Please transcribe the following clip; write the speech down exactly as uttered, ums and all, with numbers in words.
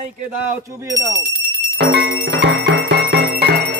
কে দাও, চুবিয়ে দাও।